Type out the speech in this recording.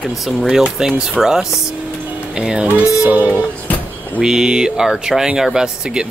And some real things for us. And so we are trying our best to get